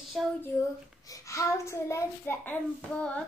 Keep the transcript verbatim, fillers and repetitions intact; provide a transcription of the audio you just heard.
Show you how to let the M box.